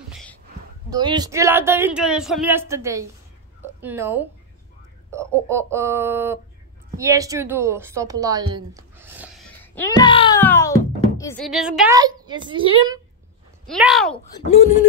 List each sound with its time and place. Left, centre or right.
0.1 s a sound: centre
0.8 s a woman's voice: centre
9.6 s a child's voice: centre
13.7 s speech: centre
14.1 s speech: centre